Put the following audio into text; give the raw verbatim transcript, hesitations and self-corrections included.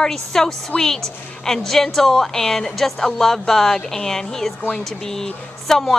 Already so sweet and gentle and just a love bug, and he is going to be someone.